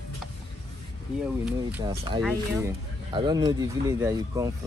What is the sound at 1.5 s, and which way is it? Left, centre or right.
Speech, centre.